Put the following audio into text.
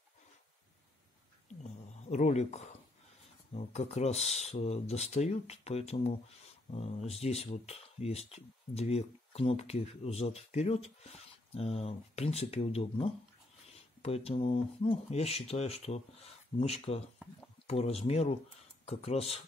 Ролик как раз достает, поэтому здесь вот есть две кнопки взад-вперед. В принципе, удобно. Поэтому, ну, я считаю, что мышка по размеру как раз.